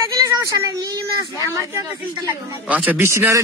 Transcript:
সমস্যা নাই, নীলিমা আছে, আমার কেউ চিন্তা লাগবে না। আচ্ছা, বৃষ্টি না।